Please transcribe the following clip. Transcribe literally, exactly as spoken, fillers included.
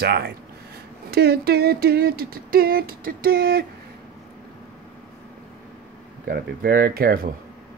Side. Gotta be very careful.